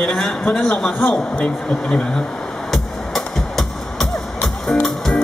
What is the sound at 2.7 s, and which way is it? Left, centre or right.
Music, centre.